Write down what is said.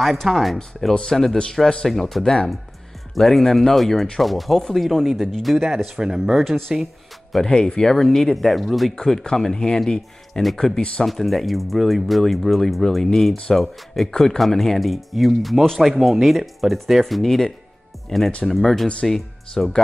Times, it'll send a distress signal to them, letting them know you're in trouble. Hopefully you don't need to do that. It's for an emergency. But hey, if you ever need it, that really could come in handy, and it could be something that you really, really, really, really need. So it could come in handy. You most likely won't need it, but it's there if you need it, and it's an emergency. So